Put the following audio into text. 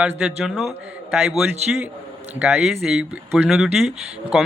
জন্য। তাই বলছি গাইজ, এই প্রশ্ন দুটি।